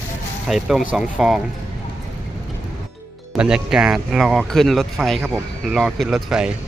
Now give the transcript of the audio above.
ไข่ต้ม2 ฟอง บรรยากาศรอขึ้นรถไฟครับผม รอขึ้นรถไฟ